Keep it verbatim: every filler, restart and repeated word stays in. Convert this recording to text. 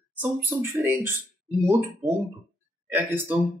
São, são diferentes. Um outro ponto é a questão